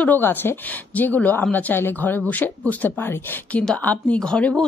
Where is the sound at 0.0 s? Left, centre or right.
Left.